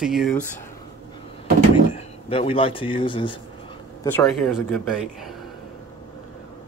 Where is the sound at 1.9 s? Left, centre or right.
Centre.